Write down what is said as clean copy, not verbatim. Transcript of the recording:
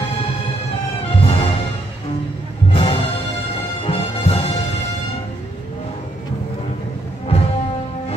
(no speech)